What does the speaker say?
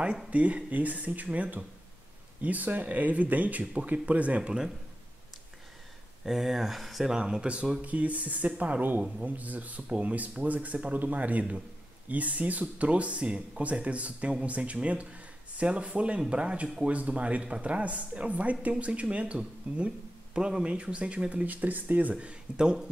Vai ter esse sentimento. Isso é evidente, porque, por exemplo, né? Sei lá, uma pessoa que se separou, vamos dizer, supor, uma esposa que se separou do marido, e se isso trouxe, com certeza isso tem algum sentimento, se ela for lembrar de coisas do marido para trás, ela vai ter um sentimento, muito provavelmente um sentimento ali de tristeza. Então,